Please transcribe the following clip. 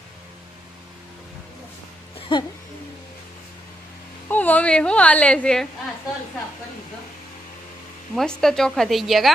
હું મમ્મી, શું હાલે છે? મસ્ત ચોખા થઈ ગયા.